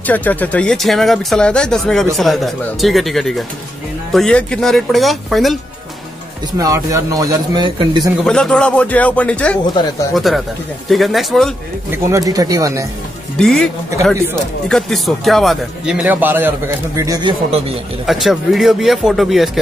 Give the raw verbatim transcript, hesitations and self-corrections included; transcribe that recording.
अच्छा अच्छा अच्छा अच्छा ये छह मेगा पिक्सल आया था, दस मेगा पिक्सल आया था। ठीक है ठीक है ठीक है। तो ये कितना रेट पड़ेगा फाइनल? इसमें आठ हजार नौ हजार, इसमें कंडीशन को मतलब थोड़ा बहुत जो है ऊपर नीचे वो होता रहता है, होता रहता है। ठीक है ठीक है। नेक्स्ट मॉडल निकॉन का D thirty one है, डी थर्टी इकतीस सौ, क्या बात है। ये मिलेगा बारह हजार रुपए का। इसमें वीडियो भी है, फोटो भी है। अच्छा, वीडियो भी है, फोटो भी है इसके।